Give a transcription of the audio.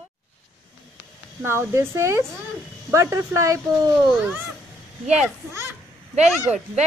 Now this is butterfly pose. Yes, very good.